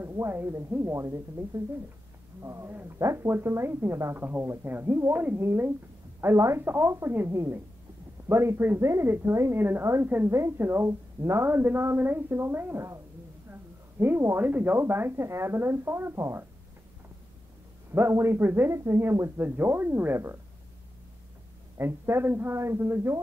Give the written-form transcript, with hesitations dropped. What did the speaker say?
Way than he wanted it to be presented. That's what's amazing about the whole account. He wanted healing. Elisha offered him healing. But he presented it to him in an unconventional, non-denominational manner. He wanted to go back to Abana and Pharpar. But when he presented to him with the Jordan River, and 7 times in the Jordan